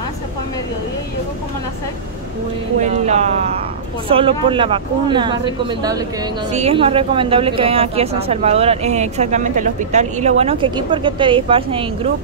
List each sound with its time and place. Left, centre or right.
2.8 s a woman's voice: right